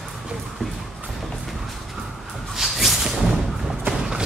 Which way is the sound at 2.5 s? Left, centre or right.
Centre.